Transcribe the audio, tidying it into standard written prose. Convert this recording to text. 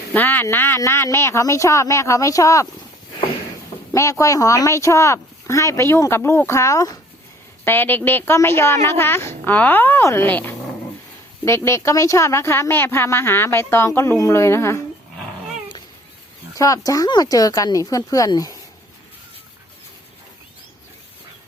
น่านน่านน่านแม่เขาไม่ชอบ แม่เขาไม่ชอบ แม่กล้วยหอมไม่ชอบ ให้ไปยุ่งกับลูกเขา แต่เด็กๆก็ไม่ยอมนะคะอ๋อแหละ เด็กๆก็ไม่ชอบนะคะ แม่พามาหาใบตองก็ลุมเลยนะคะ ชอบจังมาเจอกันนี่เพื่อนๆนี่